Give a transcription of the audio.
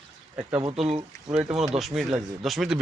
একটা বোতল পুরাইতে মনে হয় 10 মিনিট লাগছে, 10 মিনিট।